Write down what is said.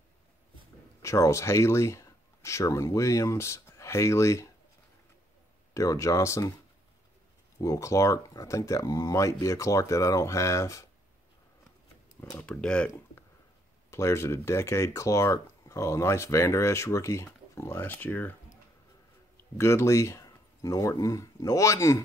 Charles Haley, Sherman Williams, Haley, Darrell Johnson, Will Clark. I think that might be a Clark that I don't have. Upper Deck. Players of the Decade, Clark. Oh, nice Vander Esch rookie from last year. Goodley, Norton. Norton!